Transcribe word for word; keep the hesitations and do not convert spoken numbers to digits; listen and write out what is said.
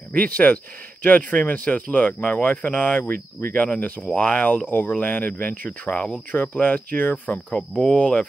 He says, Judge Freeman says, look, my wife and I, we, we got on this wild overland adventure travel trip last year from Kabul,